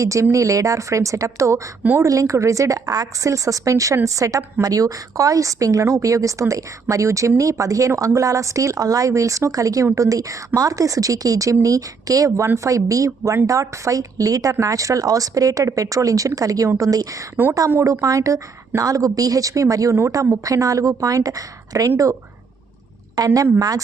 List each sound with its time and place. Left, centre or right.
0.0 s speech: right
23.1 s speech: right